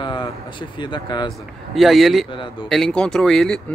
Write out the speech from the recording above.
A chefia da casa. E aí ele encontrou ele.